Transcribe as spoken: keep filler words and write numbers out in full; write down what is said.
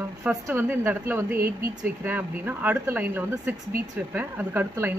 First வந்து இந்த இடத்துல வந்து எயிட் பீட்ஸ் வைக்கிறேன் அப்படின்னா அடுத்த லைனில் வந்து சிக்ஸ் பீட்ஸ் வைப்பேன். அதுக்கு அடுத்த லைனில்.